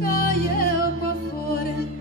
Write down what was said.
Ca eu qua fore.